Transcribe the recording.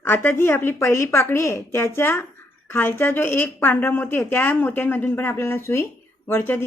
आता जी आपली पहिली पाकळी आहे त्याच्या खालचा जो एक पांढरा मोती आहे त्या मोत्यांमधून पण आपल्याला सुई वरच्या.